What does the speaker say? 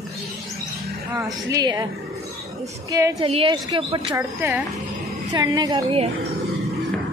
हाँ असली है इसके। चलिए इसके ऊपर चढ़ते हैं, चढ़ने का भी है।